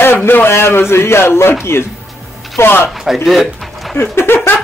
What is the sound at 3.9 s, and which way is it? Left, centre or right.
Speech, left.